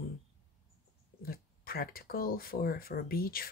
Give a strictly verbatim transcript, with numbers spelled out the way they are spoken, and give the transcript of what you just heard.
Like practical for, for a beach.